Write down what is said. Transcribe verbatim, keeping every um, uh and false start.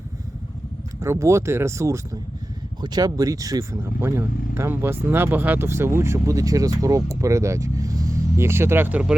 Роботи ресурсної, хоча б беріть Шифенга, поняли? Там у вас набагато все лучше буде через коробку передач. І якщо трактор бере.